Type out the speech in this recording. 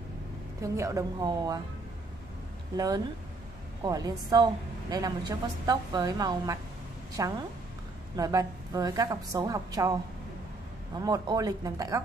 Thương hiệu đồng hồ lớn của Liên Xô. Đây là một chiếc Vostok với màu mặt trắng nổi bật với các cọc số học trò. Có một ô lịch nằm tại góc.